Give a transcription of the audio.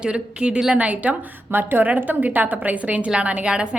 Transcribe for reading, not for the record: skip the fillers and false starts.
ഒരു കിടിലൻ ഐറ്റം മറ്റൊരിടത്തും കിട്ടാത്ത പ്രൈസ് റേഞ്ചിലാണ് അനിക.